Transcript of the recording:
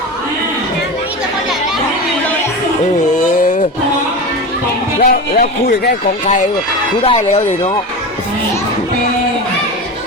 เออ แล้วครูอยากได้ของใคร ครูได้แล้วเลยเนาะ แป้ง